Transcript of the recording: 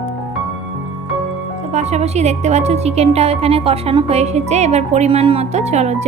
তো পাশাপাশি দেখতে পাচ্ছ চিকেনটাও এখানে কষানো হয়ে এসেছে। এবার পরিমাণ মতো চলো।